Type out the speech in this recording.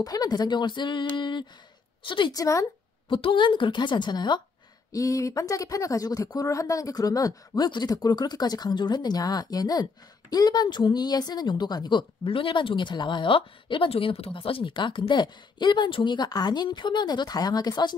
팔만대장경을 쓸 수도 있지만 보통은 그렇게 하지 않잖아요. 이 반짝이 펜을 가지고 데코를 한다는 게 그러면 왜 굳이 데코를 그렇게까지 강조를 했느냐. 얘는 일반 종이에 쓰는 용도가 아니고, 물론 일반 종이에 잘 나와요. 일반 종이는 보통 다 써지니까. 근데 일반 종이가 아닌 표면에도 다양하게 써진.